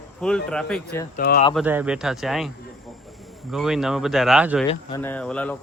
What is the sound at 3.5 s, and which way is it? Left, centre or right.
Speech, centre.